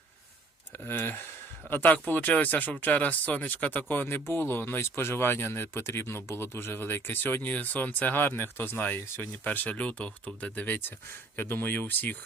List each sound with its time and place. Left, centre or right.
0.9 s speech: left
9.5 s speech: left